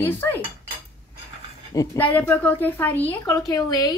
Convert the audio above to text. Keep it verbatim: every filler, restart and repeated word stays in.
Isso aí. Daí depois eu coloquei farinha, coloquei o leite.